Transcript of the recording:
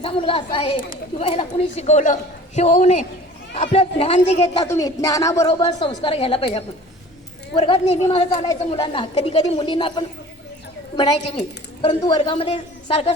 मुलगा असा आहे किंवा ह्याला कोणी शिकवलं, हे होऊ नये. आपलं ज्ञान जे घेतला तुम्ही, ज्ञानाबरोबर संस्कार घ्यायला पाहिजे आपण. वर्गात नेहमी माझं चालायचं मुलांना, कधी कधी मुलींना पण म्हणायचे मी, परंतु वर्गामध्ये सारखं.